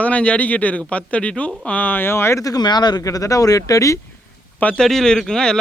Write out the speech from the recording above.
15 அடி கிட்ட இருக்குது. 10 அடி டு ஆயிரத்துக்கு மேலே இருக்குது. கிட்டத்தட்ட ஒரு 8 அடி 10 அடியில் இருக்குங்க. எல்லா.